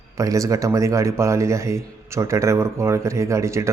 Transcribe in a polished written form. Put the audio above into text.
पहिल्याच गटामध्ये गाडी पळालेली आहे. छोट्या ड्रायव्हर कोराळकर हे गाडीचे.